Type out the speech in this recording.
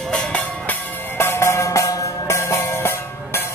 (no speech)